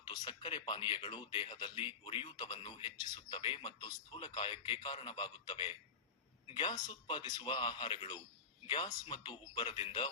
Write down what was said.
ಸಕ್ಕರೆ ಪಾನೀಯಗಳು ದೇಹದಲ್ಲಿ ಉರಿಯೂತವನ್ನು ಹೆಚ್ಚಿಸುತ್ತವೆ ಮತ್ತು ಸ್ಥೂಲಕಾಯಕ್ಕೆ ಕಾರಣವಾಗುತ್ತವೆ. ಗ್ಯಾಸ್ ಉತ್ಪಾದಿಸುವ ಆಹಾರಗಳು. ಗ್ಯಾಸ್ ಮತ್ತು ಉಬ್ಬರದಿಂದ.